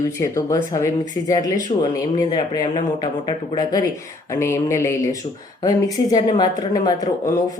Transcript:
છે. તો બસ હવે મિક્સી જાર લેશું અને એમની અંદર આપણે એમના મોટા મોટા ટુકડા કરી અને એમને લઈ લેશું. હવે મિક્સી જારને માત્ર ને માત્ર ઓન ઓફ.